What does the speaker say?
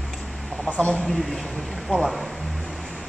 Pra passar a mão pro Biriri, deixa eu colar.